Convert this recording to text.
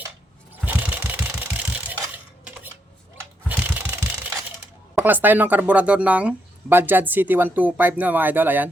Baklas tayo ng karburador ng Bajaj City 125 no mga idol, ayan.